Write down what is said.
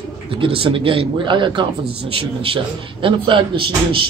To get us in the game. I got confidence in shooting a shot. And the fact that she didn't.